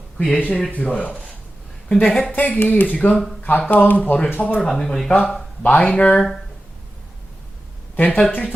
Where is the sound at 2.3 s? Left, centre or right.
Left.